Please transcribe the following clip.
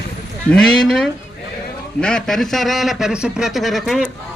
నేను నా పరిసరాల పరిశుభ్రత కొరకు.